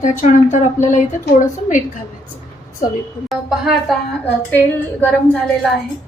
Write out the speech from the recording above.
त्याच्यानंतर आपल्याला इथे थोडंसं मीठ घालायचं चवीपुरतं. पहा, आता तेल गरम झालेलं आहे.